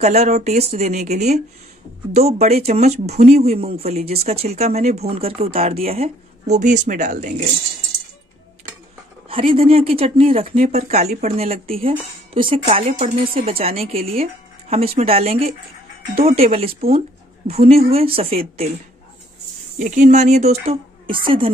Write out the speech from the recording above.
Colour और test देने के लिए 2 बड़े चम्मच भुनी हुई मूंगफली, जिसका छिलका मैंने भून करके उतार दिया है, वो भी इसमें डाल देंगे। हरी धनिया की चटनी रखने पर काली पड़ने लगती है, तो इसे काले पड़ने से बचाने के लिए हम इसमें डालेंगे 2 टेबलस्पून भुने हुए सफ़ेद तिल। यकीन मानिए दोस्तों, इससे धनिया